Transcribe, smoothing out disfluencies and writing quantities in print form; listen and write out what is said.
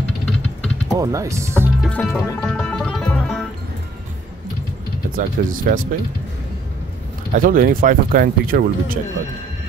Oh, nice. 15-20. Let's access this fast pay. I told you any 5 of kind picture will be jackpot.